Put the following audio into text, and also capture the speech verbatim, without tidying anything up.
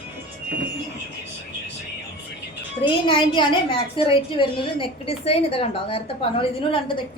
Three ninety ആണ് maxi rate വരുന്നത്. Neck design ഇത് കണ്ടോ? നേരത്തെ പറഞ്ഞ പോലെ ഇതിനും രണ്ട് നെക്ക്.